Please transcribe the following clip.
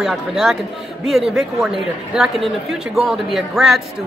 Choreographer, that I can be an event coordinator, that I can in the future go on to be a grad student.